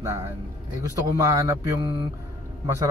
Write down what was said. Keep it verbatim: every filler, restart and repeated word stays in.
Naan. Eh gusto ko mahanap yung masarap.